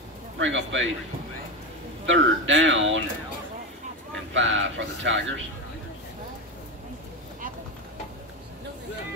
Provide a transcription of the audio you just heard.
Bring up a third down and 5 for the Tigers.